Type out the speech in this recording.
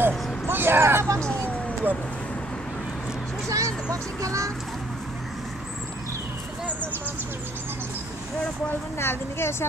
Boxing खेला, boxing. Sushant, boxing खेला। एउटा बल पनि हालिदिने क्या।